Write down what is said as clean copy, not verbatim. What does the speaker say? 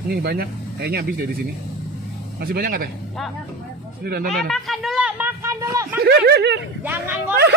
Nih banyak, kayaknya habis deh di sini. Masih banyak nggak, Teh? Ini dan. Makan dulu, makan dulu, makan. Jangan ngomong.